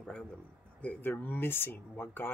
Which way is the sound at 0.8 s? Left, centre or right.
Left.